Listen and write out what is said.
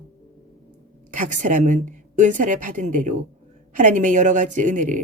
각 사람은 은사를 받은 대로 하나님의 여러 가지 은혜를